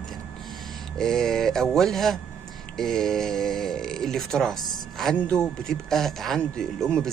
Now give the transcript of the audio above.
أولها الافتراس عنده، بتبقى عند الأم.